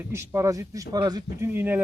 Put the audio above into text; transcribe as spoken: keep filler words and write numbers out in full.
İç parazit, dış parazit bütün iğneler.